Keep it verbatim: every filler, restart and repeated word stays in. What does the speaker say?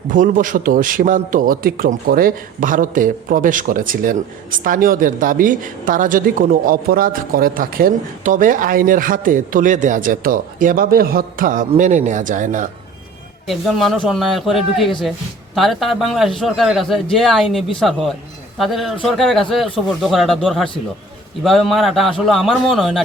ভুলবশত সীমান্ত অতিক্রম করে ভারতে প্রবেশ করেছিলেন। স্থানীয়দের দাবি, তারা যদি কোনো অপরাধ করে থাকেন তবে আইনের হাতে তুলে দেয়া যেত, এভাবে হত্যা মেনে নেওয়া যায় না। একজন মানুষ অন্যায় করে ঢুকে গেছে, তারে তার বাংলাদেশ সরকারের কাছে যে আইনে বিচার হয় তাদের সরকারের কাছে সোপর্দ করাটা দরকার ছিল। এভাবে মারাটা আসলে আমার মনে হয় না।